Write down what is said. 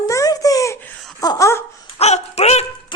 Nerede? Aa, aa, bırak.